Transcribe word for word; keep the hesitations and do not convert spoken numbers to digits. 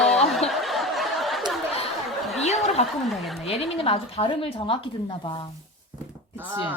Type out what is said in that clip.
미음으로 바꾸면 되겠네. 예림이는 아주 발음을 정확히 듣나 봐. 그치?